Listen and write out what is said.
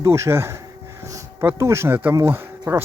Дуже потужне, тому просто.